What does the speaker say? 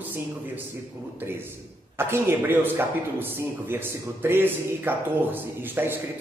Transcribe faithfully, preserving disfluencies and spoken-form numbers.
cinco, versículo treze. Aqui em Hebreus capítulo cinco, versículo treze e quatorze, está escrito